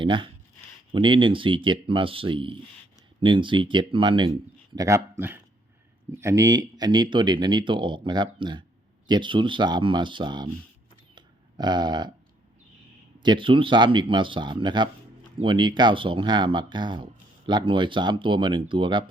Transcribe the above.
นะ วันนี้147มา4 147มา1นะครับนะ อันนี้ตัวเด่นอันนี้ตัวออกนะครับนะ703มา3 703อีกมา3นะครับวันนี้925มา9หลักหน่วย3ตัวมา1ตัวครับ